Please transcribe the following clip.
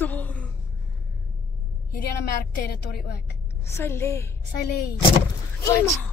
Hierdie ene merk territory ook. Sy lê. Sy lê. Emma.